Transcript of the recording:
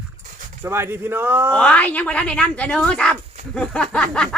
สบายดีพี่น้อง โอ้ยยังบ่ทันได้นำเสนอซ้ำ